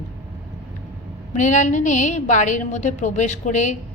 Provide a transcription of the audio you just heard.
মৃণালিনী বাড়ির মধ্যে প্রবেশ করে।